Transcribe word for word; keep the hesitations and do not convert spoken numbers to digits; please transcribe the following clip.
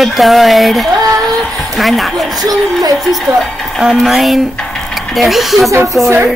Hoverboard. Mine not. Um, mine, they're hoverboard.